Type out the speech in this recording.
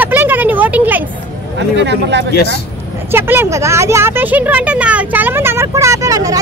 చెప్పలేం కదండి voting lines చెప్పలేం కదా. అది ఆపేసిండ్రు అంటే చాలా మంది అమరకు కూడా ఆపారు అన్నారు.